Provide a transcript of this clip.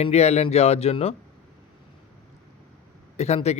Henry island যাওয়ার জন্য। এখান থেকে।